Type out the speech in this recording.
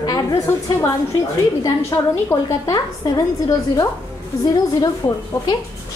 Address হচ্ছে 133 Bidhan Sarani, Kolkata 700004। ওকে।